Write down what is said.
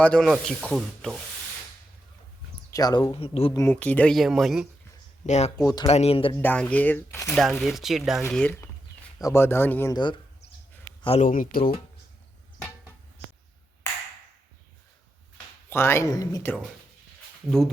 દરવાજો નથી ખુલતો. ચાલો દૂધ મૂકી દઈએ અહીં ને આ કોથળાની અંદર ડાંગેર ડાંગેર છે, ડાંગેર આ બધાની અંદર. હાલો મિત્રો, ફાઇન મિત્રો, દૂધ.